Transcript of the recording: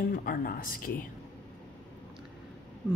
Arnosky.